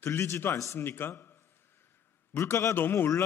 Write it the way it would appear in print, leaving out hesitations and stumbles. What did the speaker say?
들리지도 않습니까? 물가가 너무 올라.